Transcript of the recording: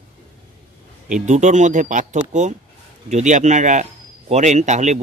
এই দুটোর মধ্যে পার্থক্য যদি আপনারা করেন তাহলে।